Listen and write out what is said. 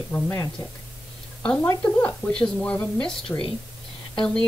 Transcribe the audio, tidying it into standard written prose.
Romantic. Unlike the book, which is more of a mystery and leaves